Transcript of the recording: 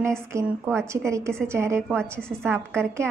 Skin को अच्छी तरीके से, चेहरे को अच्छे से साफ करके।